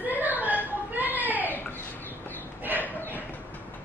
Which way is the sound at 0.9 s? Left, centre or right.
Right.